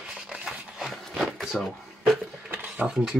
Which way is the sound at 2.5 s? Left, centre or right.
Right.